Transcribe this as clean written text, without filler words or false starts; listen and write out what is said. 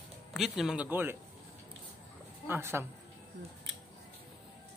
Gitu memang gak golek. Asam.